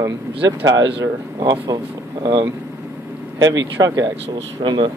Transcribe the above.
Zip ties are off of heavy truck axles from a